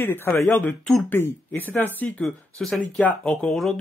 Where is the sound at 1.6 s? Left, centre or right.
Left.